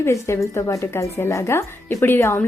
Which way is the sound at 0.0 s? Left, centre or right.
Left.